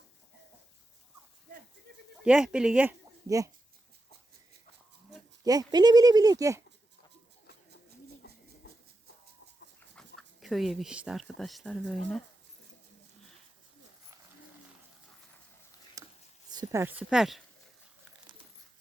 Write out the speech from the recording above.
Gel Bili gel. Gel. Gel Bili Bili Bili gel. Köy evi işte arkadaşlar böyle. Süper süper.